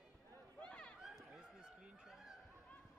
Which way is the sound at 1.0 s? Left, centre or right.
Centre.